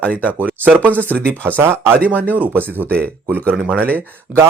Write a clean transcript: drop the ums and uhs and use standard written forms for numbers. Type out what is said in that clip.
अनिता कोरे, सरपंच श्रीदीप हसा आदी मान्यवर उपस्थित होते. कुलकर्णी म्हणाले, गाव.